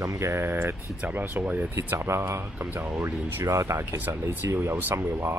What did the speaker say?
咁嘅鐵閘啦，所謂嘅鐵閘啦，咁就連住啦。但係其實你只要有心嘅話，